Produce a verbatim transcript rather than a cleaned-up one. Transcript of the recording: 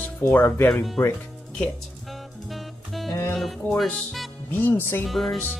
For a very brick kit. And of course, beam sabers.